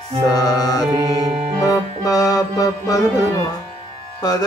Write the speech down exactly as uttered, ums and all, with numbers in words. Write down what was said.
Sa ri pa pa pa pa da pa da ma pa da.